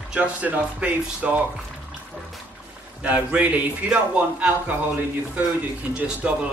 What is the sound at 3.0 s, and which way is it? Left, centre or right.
Speech, right.